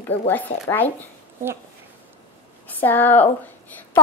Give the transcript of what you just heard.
Worth it, right? Yeah. So.